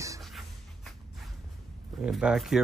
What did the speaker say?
And back here.